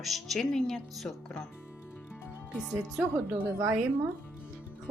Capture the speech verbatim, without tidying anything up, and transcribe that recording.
Розчинення цукру. Після цього доливаємо.